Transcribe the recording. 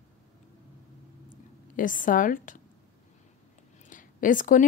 Salt వేసుకొని.